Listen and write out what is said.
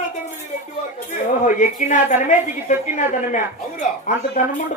ధనమే రెడ్డి వారికి అది. ఓహో, ఎక్కినా ధనమే, దిగి తొక్కినా ధనమే. అవురా. అంత ధనముండు.